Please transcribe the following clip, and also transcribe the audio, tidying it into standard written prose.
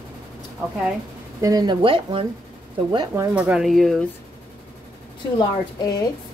Okay. Then in the wet one, we're going to use 2 large eggs.